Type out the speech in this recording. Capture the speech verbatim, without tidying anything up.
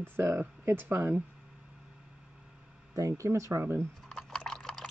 It's, uh, it's fun. Thank you, Miss Robin.